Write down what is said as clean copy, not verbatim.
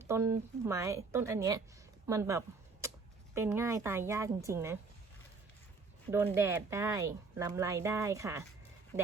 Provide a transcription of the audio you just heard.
ต้นไม้ต้นอันเนี้ยมันแบบ เป็นง่ายตายยากจริงๆนะ โดนแดดได้ลำไรได้ค่ะ